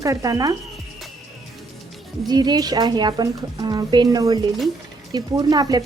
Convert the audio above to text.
करताना जी रेष आहे आपण पेन ओढलेली ती पूर्ण आपल्या.